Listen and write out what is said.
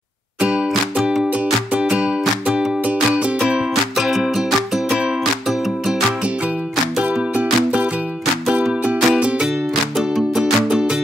(no speech)